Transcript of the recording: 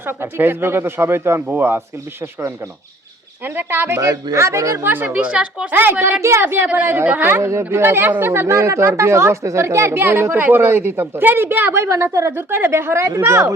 আর ফেসবুকে তো সবাই তো এখন ভুয়া, আজকাল বিশ্বাস করেন কেন? একটা আবেগের বসে বিশ্বাস করছে। এই তোর কি বিয়া পড়াই দিব? হ্যাঁ, তোরে যে বিয়া করাবো, মেয়ে তোর বিয়া বসতে চাইতে না, বইলে তো পড়াই দিতাম তোরে। ফেরি বিয়া বইব না, তোরা জোর করে বিয়া হরাই দিব।